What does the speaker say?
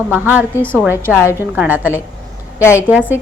महाआरती सोहळ्याचे आयोजन करण्यात आले. या ऐतिहासिक.